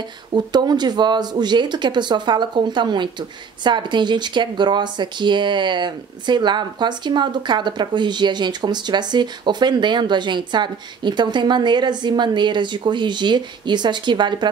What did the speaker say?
O tom de voz, o jeito que a pessoa fala conta muito, sabe? Tem gente que é grossa, que é, sei lá, quase que mal educada pra corrigir a gente, como se estivesse ofendendo a gente, sabe? Então tem maneiras e maneiras de corrigir, e isso acho que vale pra